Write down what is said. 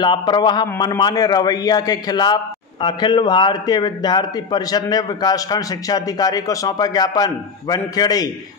लापरवाह मनमाने रवैया के खिलाफ अखिल भारतीय विद्यार्थी परिषद ने विकासखंड शिक्षा अधिकारी को सौंपा ज्ञापन। वनखेड़ी।